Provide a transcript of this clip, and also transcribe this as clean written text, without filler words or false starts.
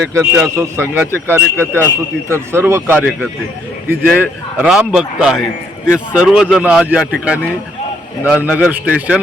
कार्यकर्ते असो, संघाचे कार्यकर्ते असोत, इतर सर्व कार्यकर्ते की जे राम भक्त आहेत, ते सर्वजण आज या ठिकाणी नगर स्टेशन.